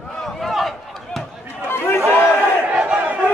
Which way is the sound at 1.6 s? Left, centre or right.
Left.